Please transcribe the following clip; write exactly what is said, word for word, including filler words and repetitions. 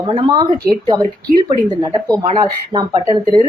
கவனமாக கேட்டு அவருக்கு கீழ்ப்படிந்து நடப்போமானால் நாம் பட்டணத்திலிருந்து.